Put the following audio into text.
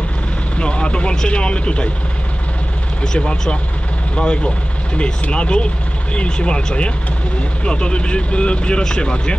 No, a do włączenia mamy tutaj. Tu się włącza wałek w tym miejscu, na dół i się włącza, nie? No to będzie rozsiewać, nie?